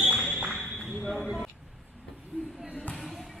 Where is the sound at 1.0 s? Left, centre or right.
Centre.